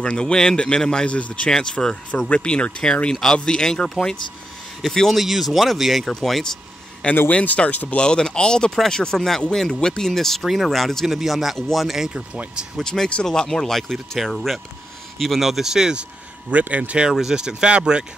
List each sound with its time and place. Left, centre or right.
0.0 s speech: centre
7.2 s speech: left
8.0 s speech: centre
12.1 s speech: centre
12.7 s speech: centre; by 17.1 s right
17.1 s speech: centre